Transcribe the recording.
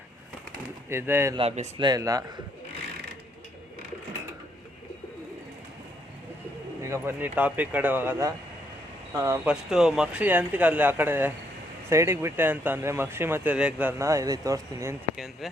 ಇದೇ ಇಲ್ಲ, ಬಿಸಿಲೇ ಇಲ್ಲ. ಈಗ ಬನ್ನಿ ಟಾಪಿಕ್ ಕಡೆ ಹೋಗೋದ. ಫಸ್ಟು ಮಕ್ಷಿ ಅಂತಕ್ಕೆ ಅಲ್ಲಿ ಆ ಕಡೆ ಸೈಡಿಗೆ ಬಿಟ್ಟೆ ಅಂತ ಅಂದರೆ ಮಕ್ಷಿ ಮತ್ತು ರೇಗ್ದಾರ್ನ ಇಲ್ಲಿ ತೋರಿಸ್ತೀನಿ. ಎಂತಕ್ಕೆ ಅಂದರೆ.